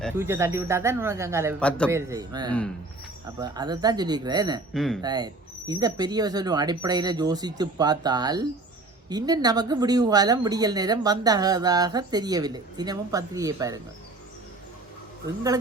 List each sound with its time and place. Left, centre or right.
0.2 s speech: centre
1.5 s a man's voice: centre
1.9 s speech: centre
4.7 s a man's voice: centre
5.0 s speech: centre